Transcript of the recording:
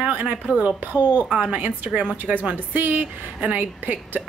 And I put a little poll on my Instagram what you guys wanted to see, and I picked